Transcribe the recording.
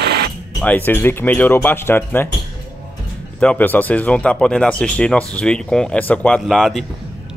Aí vocês veem que melhorou bastante, né? Então, pessoal, vocês vão estar podendo assistir nossos vídeos com essa qualidade.